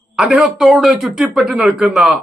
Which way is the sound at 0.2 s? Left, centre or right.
Centre.